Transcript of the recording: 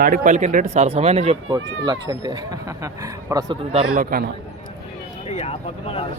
ఆడికి పలికిన రేటు సరసమైన చెప్పుకోవచ్చు, 1 లక్ష అంటే ప్రస్తుత ధరలో కానా.